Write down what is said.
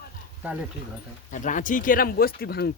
তাহলে ঠিক হতো। রাঁচি কেরাম বস্তি ভাঙ।